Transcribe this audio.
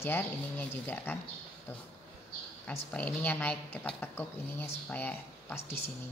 Ininya juga kan tuh kan, supaya ininya naik, kita tekuk ininya supaya pas di sini.